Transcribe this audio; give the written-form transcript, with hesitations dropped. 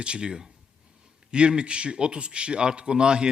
Seçiliyor. 20 kişi, 30 kişi artık o nahiye.